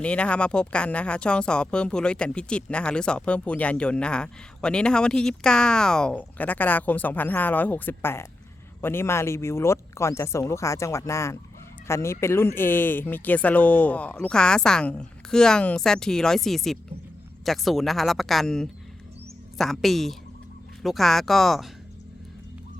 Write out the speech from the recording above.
นี้นะคะมาพบกันนะคะ ช่องสอเพิ่มพูนรถอีแตนพิจิตรนะคะ หรือสอเพิ่มพูนยานยนต์นะคะ วันนี้นะคะวันที่ 29 กรกฎาคม 2568 วันนี้มารีวิวรถก่อนจะส่งลูกค้าจังหวัดน่าน คันนี้เป็นรุ่น A มีเกียร์ slow ลูกค้าสั่งเครื่อง ZT 140 จากศูนย์นะคะ รับประกัน 3 ปี ลูกค้าก็